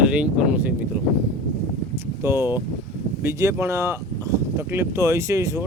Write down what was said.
Range પરનું છે મિત્રો. તો બીજે પણ તકલીફ તો હશે 100.